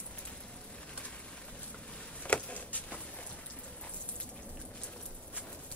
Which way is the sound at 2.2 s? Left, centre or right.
Left.